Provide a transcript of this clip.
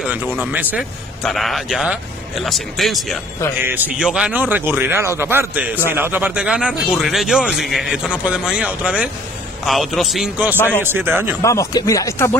Dentro de unos meses estará ya en la sentencia. Claro. Si yo gano, recurriré a la otra parte. Claro. Si la otra parte gana, recurriré yo. Así que esto nos podemos ir a otra vez a otros 5, 6, 7 años. Vamos, que mira, esta.